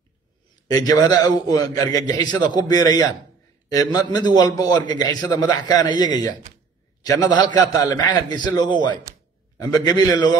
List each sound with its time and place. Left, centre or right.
0.7 s a man's voice: centre